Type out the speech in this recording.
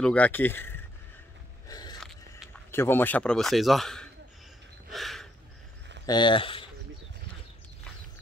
Lugar aqui que eu vou mostrar pra vocês, ó.